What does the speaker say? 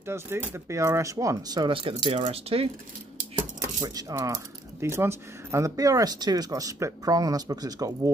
It does do the BRS1. So let's get the BRS2, which are these ones. And the BRS2 has got a split prong, and that's because it's got